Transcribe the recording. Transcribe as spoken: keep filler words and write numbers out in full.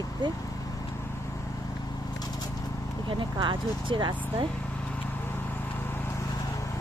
দেখতে। এখানে কাজ হচ্ছে রাস্তায়।